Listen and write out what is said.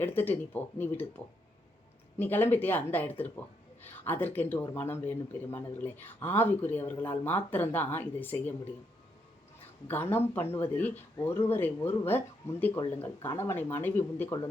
எடுத்துட்டு நீ போ, நீ வீட்டுக்கு போ, நீ கிளம்பிட்டியா அந்த எடுத்துகிட்டு போ. அதற்கென்று ஒரு மனம் வேணும் பிரியமானவர்களே. ஆவிக்குரியவர்களால் மாத்திரம்தான் இதை செய்ய முடியும். கனம் பண்ணுவதில் ஒருவரை ஒருவர் முந்திக் கொள்ளுங்கள். கணவனை மனைவி முந்திக் கொள்ளணும்.